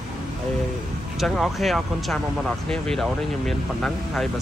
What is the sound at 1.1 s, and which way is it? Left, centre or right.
Speech, centre.